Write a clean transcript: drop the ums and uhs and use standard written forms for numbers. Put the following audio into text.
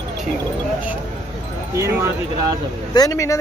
ठीक हो गया, माशाअल्लाह। 3 माह की क्रास है। 3 महीने।